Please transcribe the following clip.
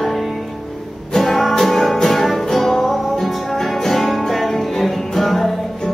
ความรักของแท้จริงเป็นอย่างไร